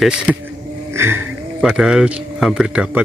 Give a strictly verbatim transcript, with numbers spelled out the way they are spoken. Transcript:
Guys. Padahal hampir dapat.